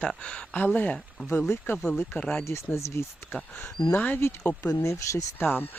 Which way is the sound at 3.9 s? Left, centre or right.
Left.